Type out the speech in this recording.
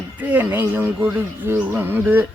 தேனையும் குடிச்சு உண்டு.